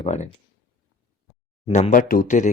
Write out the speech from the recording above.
পারেন। নাম্বার 2-তে।